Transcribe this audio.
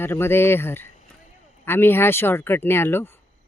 नर्मदे हर. आम्ही ह्या शॉर्टकटने आलो.